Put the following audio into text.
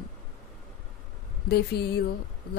They feel